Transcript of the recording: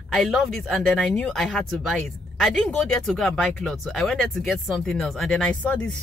I loved it, and then I knew I had to buy it. I didn't go there to go and buy clothes, so I went there to get something else, and then I saw this.